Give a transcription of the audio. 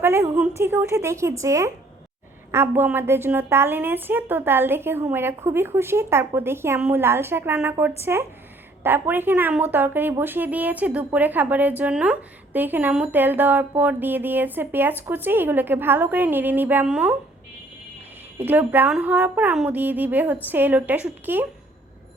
সকালে ঘুম থেকে উঠে দেখি যে আব্বু আমাদের জন্য তাল এনেছে। তো তাল দেখে হুমায়রা খুবই খুশি। তারপর দেখি আম্মু লাল শাক রান্না করছে। তারপর এখানে আম্মু তরকারি বসিয়ে দিয়েছে দুপুরে খাবারের জন্য। তো এখানে আম্মু তেল দেওয়ার পর দিয়ে দিয়েছে পেঁয়াজ কুচি। এগুলোকে ভালো করে নেড়ে নিবে আম্মু। এগুলো ব্রাউন হওয়ার পর আম্মু দিয়ে দিবে হচ্ছে লোট্টা শুটকি।